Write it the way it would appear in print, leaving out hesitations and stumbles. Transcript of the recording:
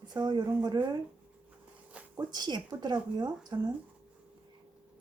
그래서 이런 거를 꽃이 예쁘더라고요. 저는.